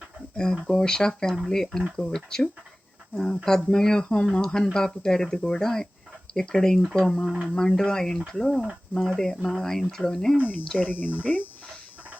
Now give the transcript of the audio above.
Ghosha family అనుకోవచ్చు. పద్మవ్యూహం మోహన్ బాబు గారిది కూడా ఇక్కడ ఇంకో మా మండువా ఇంట్లో మా ఇంట్లోనే జరిగింది.